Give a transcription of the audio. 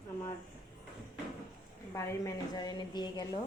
আমার বাড়ির ম্যানেজার এনে দিয়ে গেল।